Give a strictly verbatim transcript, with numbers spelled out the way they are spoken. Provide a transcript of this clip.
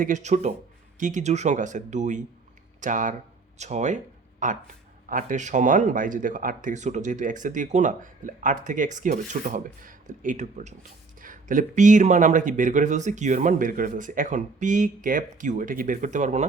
থেকে ছোট কি কি জোড় সংখ্যা আছে? দুই, চার, ছয়, আট। আটের সমান বা এই যে দেখো আট থেকে ছোটো, যেহেতু এক্সের দিকে কোনা, তাহলে আট থেকে এক্স কি হবে? ছোট হবে। তাহলে এইটুক পর্যন্ত। তাহলে পি এর মান আমরা কি বের করে ফেলছি, কিউ এর মান বের করে ফেলছি। এখন P cap Q এটা কি বের করতে পারবো না?